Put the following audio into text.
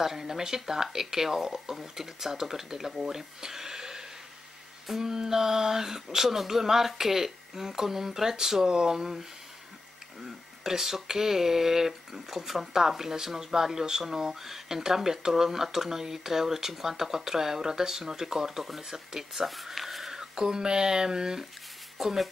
Nella mia città e che ho utilizzato per dei lavori. Sono due marche con un prezzo pressoché confrontabile, se non sbaglio sono entrambi attorno ai 3,50 euro, 4 euro, adesso non ricordo con esattezza. Come